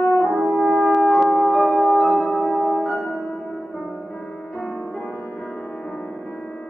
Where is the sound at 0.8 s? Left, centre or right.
Centre.